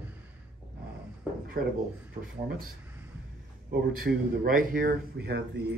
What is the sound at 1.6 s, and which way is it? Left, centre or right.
Speech, right.